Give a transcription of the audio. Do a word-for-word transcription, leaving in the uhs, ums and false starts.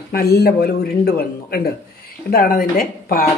നല്ലപോലെ ഉരുണ്ട് വന്നു കണ്ടോ. ഇതാണ് അതിന്റെ പാകം.